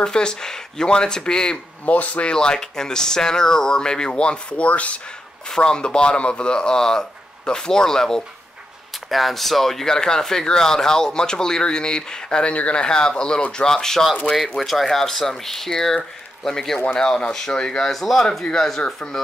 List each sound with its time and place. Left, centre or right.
0.0 s speech: left
1.9 s speech: left
2.3 s speech: centre; by 5.0 s left
5.6 s speech: left
9.1 s speech: centre